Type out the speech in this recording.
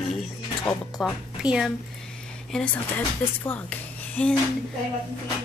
12 o'clock p.m. and I still have to edit this vlog. And